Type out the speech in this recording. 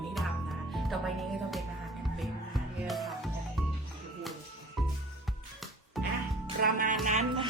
ที่ทำนะ ต่อไปนี้ก็จะเป็นอาหารแอมเบนะคะที่จะทำนั่นเองทุกคน อ่ะประมาณนั้นนะ